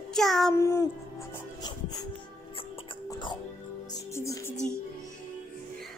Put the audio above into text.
Jamu.